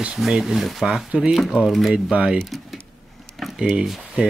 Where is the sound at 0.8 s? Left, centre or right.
Centre.